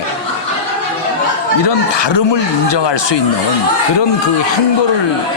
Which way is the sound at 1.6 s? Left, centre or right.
Left.